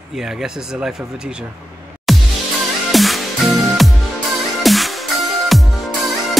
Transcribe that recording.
Yeah, I guess this is the life of a teacher.